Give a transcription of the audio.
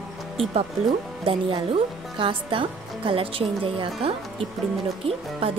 ఈ పప్పులు ధనియాలు కాస్త కలర్ చేంజ్ అయ్యాక ఇప్పుడు ఇందులోకి 10